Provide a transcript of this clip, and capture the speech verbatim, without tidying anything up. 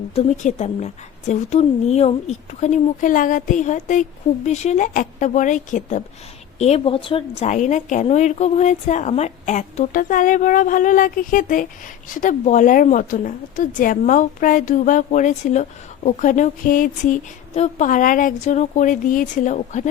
একদমই খেতাম না। যেহেতু নিয়ম একটুখানি মুখে লাগাতেই হয়, তাই খুব বেশি হলে একটা বড়াই খেতাম। এ বছর জানি না কেন এরকম হয়েছে, আমার এতটা তালের বড়া ভালো লাগে খেতে সেটা বলার মতো না। তো জ্যাম্মাও প্রায় দুবার করেছিল, ওখানেও খেয়েছি। তো পাড়ার একজনও করে দিয়েছিল ওখানে।